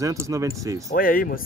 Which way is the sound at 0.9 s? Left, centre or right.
Left.